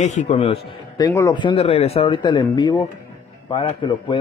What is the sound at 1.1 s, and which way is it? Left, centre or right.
A man's voice, centre.